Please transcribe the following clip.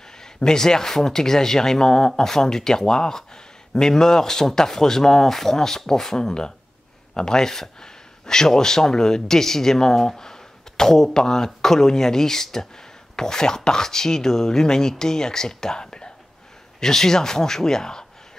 Mes airs font exagérément enfant du terroir, mes mœurs sont affreusement France profonde. Bref, je ressemble décidément trop à un colonialiste pour faire partie de l'humanité acceptable. Je suis un franchouillard.